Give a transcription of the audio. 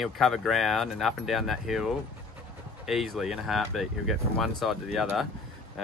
He'll cover ground and up and down that hill easily in a heartbeat. He'll get from one side to the other.